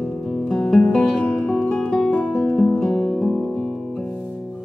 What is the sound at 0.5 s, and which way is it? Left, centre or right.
Music, centre.